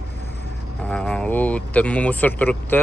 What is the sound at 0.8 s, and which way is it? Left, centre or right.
Speech, centre.